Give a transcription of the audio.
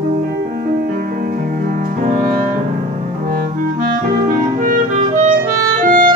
(no speech)